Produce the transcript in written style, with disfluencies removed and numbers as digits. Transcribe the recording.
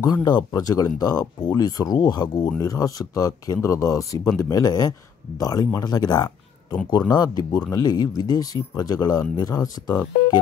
Uganda ಪ್ರಜೆಗಳಿಂದ ಪೊಲೀಸರು ಹಾಗೂ ನಿರಾಶ್ರಿತ ಕೇಂದ್ರದ ಸಿಬ್ಬಂದಿ ಮೇಲೆ ದಾಳಿ ಮಾಡಲಾಗಿದೆ. ತುಮಕೂರಿನ ದಿಬ್ಬೂರಿನಲ್ಲಿ ವಿದೇಶಿ ಪ್ರಜೆಗಳ ನಿರಾಶ್ರಿತ.